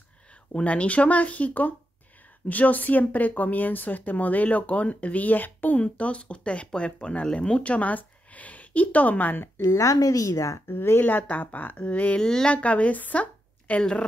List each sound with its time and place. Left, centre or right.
0.6 s a woman's voice: left
9.8 s speech: left
10.7 s a woman's voice: left
12.2 s speech: centre
12.4 s a woman's voice: left